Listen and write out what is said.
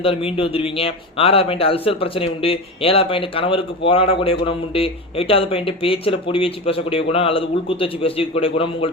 இருந்தாலும் மீண்டு வந்துடுவீங்க. ஆறாவது பாயிண்ட் அல்சர் பிரச்சனை உண்டு. ஏழாவது பாயிண்ட் கணவருக்கு போராடக்கூடிய குணம் உண்டு. எட்டாவது பாயிண்ட் பேச்சில் பொடி வச்சு பேசக்கூடிய குணம் அல்லது உள்குத்து வச்சு பேசக்கூடிய குணம் உங்கள்.